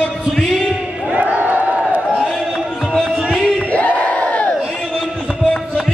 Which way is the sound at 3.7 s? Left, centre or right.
Left.